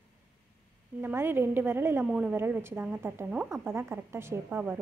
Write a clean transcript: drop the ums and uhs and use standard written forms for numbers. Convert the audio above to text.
இந்த மாதிரி 2 விரல் இல்லை 3 விரல் வச்சு தாங்க தட்டணும். அப்போ தான் கரெக்டாக ஷேப்பாக வரும்.